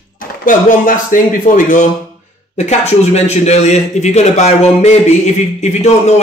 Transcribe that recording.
Well, one last thing before we go. The capsules we mentioned earlier, if you're going to buy one, maybe, if you don't know